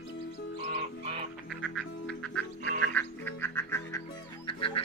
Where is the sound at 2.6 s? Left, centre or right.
Right.